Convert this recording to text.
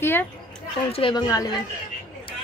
है, पहुंच गए बंगाल में।